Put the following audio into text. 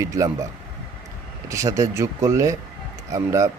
Fit লম্বা। এটার সাথে যোগ করলে আমরা